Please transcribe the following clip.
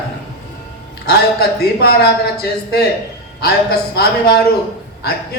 ఆ యొక్క దీపారాధన చేస్తే ఆ యొక్క స్వామివారు అగ్ని.